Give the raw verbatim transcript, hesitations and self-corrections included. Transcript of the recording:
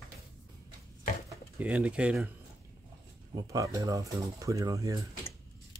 Your indicator. I'm gonna pop that off and put it on here.